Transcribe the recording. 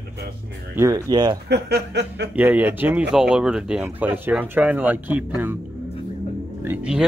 The best of me right Yeah. Yeah. Jimmy's all over the damn place here. I'm trying to like keep him. You hear?